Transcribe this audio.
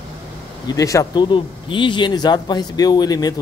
E deixar tudo higienizado para receber o elemento.